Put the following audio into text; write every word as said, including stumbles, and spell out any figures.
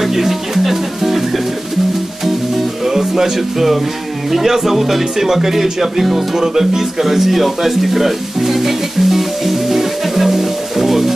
Пакетики. Значит, меня зовут Алексей Макаревич, я приехал из города Бийска, Россия, Алтайский край. Вот.